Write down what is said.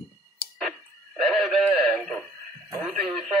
Давай, давай, Антон. Утренний сон.